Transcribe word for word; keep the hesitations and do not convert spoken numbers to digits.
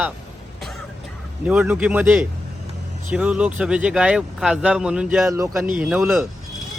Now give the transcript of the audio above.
निवडणुकीमध्ये शिरूर लोकसभेचे गायब खासदार म्हणून ज्या लोकांनी हिनवलं.